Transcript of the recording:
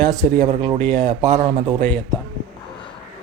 ஜெயசிறி அவர்களுடைய பாராளுமன்ற உரையைத்தான்.